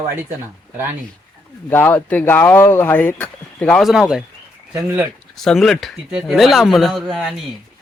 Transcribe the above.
वाडीचं नाव राणी. गाव, ते गाव आहे एक, ते गावाचं नाव काय? संगलट. संगलट. तिथे ते वाडीचं लय लांब मला. नाव राणी.